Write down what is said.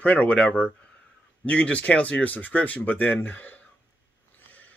print or whatever, you can just cancel your subscription. But then